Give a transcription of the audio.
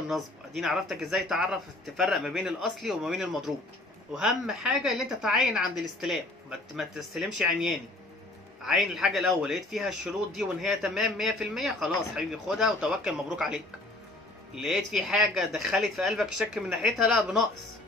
النصب. اديني عرفتك إزاي تعرف تفرق ما بين الأصلي وما بين المضروب. واهم حاجة اللي انت تعاين عند الاستلام، ما تستلمش عمياني. عاين الحاجة الأول، لقيت فيها الشروط دي وان هي تمام 100%، خلاص حبيبي خدها وتوكل، مبروك عليك. لقيت في حاجة دخلت في قلبك شك من ناحيتها، لا بناقص.